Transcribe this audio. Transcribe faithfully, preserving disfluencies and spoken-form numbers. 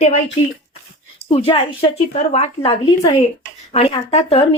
ठेवायची. तुझ्या आयुष्याची तर वाट लागलीच आहे आणि आता तर मी.